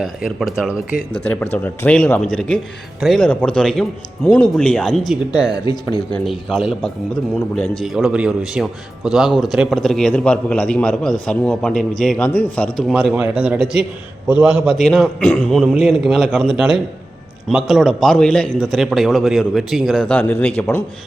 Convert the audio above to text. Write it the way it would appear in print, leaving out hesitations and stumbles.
ஏற்படுத்த அளவுக்கு இந்த திரைப்படத்தோட ட்ரெய்லர் அமைஞ்சிருக்கு. ட்ரெய்லரை பொறுத்த வரைக்கும் 3.5 கிட்ட ரீச் பண்ணியிருக்கேன். இன்றைக்கி காலையில் பார்க்கும்போது 3.5 எவ்வளோ பெரிய ஒரு விஷயம். பொதுவாக ஒரு திரைப்படத்திற்கு எதிர்பார்ப்புகள் அதிகமாக இருக்கும். அது சண்முக பாண்டியன், விஜயகாந்த், சரத்குமார் இவங்க இடம் நடித்து பொதுவாக பார்த்தீங்கன்னா 3 மில்லியனுக்கு மேலே கடந்துட்டாலே மக்களோட பார்வையில் இந்த திரைப்படம் எவ்வளோ பெரிய ஒரு வெற்றிங்கிறது தான் நிர்ணயிக்கப்படும்.